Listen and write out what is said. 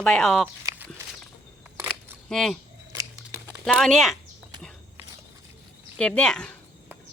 ใบออก นี่ แล้วอันเนี้ย เก็บเนี่ย